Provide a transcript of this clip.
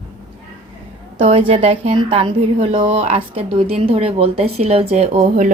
তো ওই যে দেখেন তানভীর হলো আজকে 2 দিন ধরে বলতেছিল যে ও হলো।